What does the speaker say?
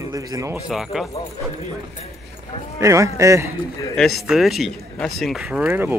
Lives in Osaka. Anyway, S30. That's incredible.